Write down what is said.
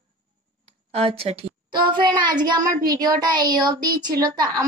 আচ্ছা ঠিক। তো ফ্রেন্ড, আজকে আমার ভিডিওটা এই অবধিই ছিল। তো।